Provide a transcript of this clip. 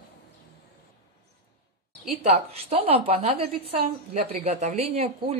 Итак, что нам понадобится для приготовления